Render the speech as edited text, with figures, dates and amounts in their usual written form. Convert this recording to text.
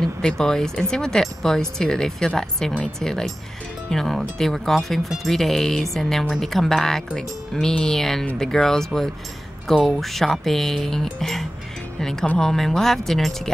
The boys, and same with the boys too, they feel that same way too. Like, you know, they were golfing for 3 days, and then when they come back, like me and the girls would go shopping and then come home and we'll have dinner together.